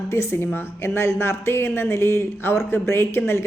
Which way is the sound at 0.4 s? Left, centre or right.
Left.